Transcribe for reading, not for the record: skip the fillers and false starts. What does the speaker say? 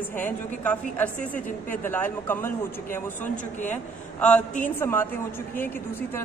हैं जो कि काफ़ी अरसे से जिन पे दलाइल मुकम्मल हो चुके हैं, वो सुन चुके हैं। 3 समातें हो चुकी हैं कि दूसरी तरफ।